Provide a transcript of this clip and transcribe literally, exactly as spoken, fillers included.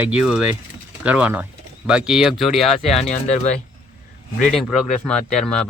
Give અવે કરવાનો. બાકી એક જોડી આ છે, આની અંદર ભાઈ બ્રીડિંગ પ્રોગ્રેસમાં અત્યારમાં.